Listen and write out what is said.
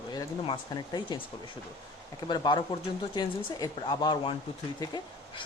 এরা কিন্তু মাঝখানেরটাই চেঞ্জ করবে শুধু। একেবারে 12 পর্যন্ত চেঞ্জ হয়েছে, এরপর আবার 1 2 3 থেকে।